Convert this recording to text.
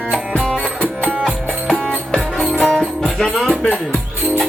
Bacanağım benim.